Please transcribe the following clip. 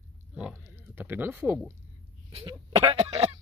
Ó, tá pegando fogo.